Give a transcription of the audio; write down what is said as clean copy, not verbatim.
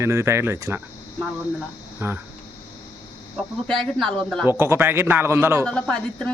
8 ప్యాకెట్లు తెచ్చిన. 400. ఒక్కొక్క ప్యాకెట్ 400. ఒక్కొక్క ప్యాకెట్ 400. 10.